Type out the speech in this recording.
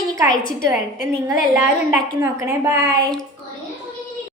ഇനി കഴിച്ചിട്ട് വരട്ടെ. നിങ്ങളെല്ലാവരും ഉണ്ടാക്കി നോക്കണേ. ബൈ.